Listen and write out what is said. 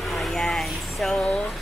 Ayan. So,